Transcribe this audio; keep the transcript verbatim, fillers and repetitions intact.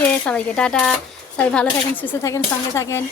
সবাইকে টাটা, সবাই ভালো থাকেন, সুস্থ থাকেন, সঙ্গে থাকেন।